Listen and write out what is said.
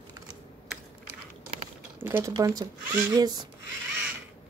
Got a bunch of these.